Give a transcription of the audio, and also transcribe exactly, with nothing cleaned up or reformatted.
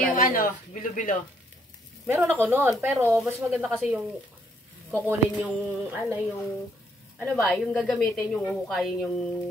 Yung ano, bilo-bilo. Meron ako noon, pero mas maganda kasi yung kukunin yung, ano, yung, ano ba, yung gagamitin yung uhukayin yung.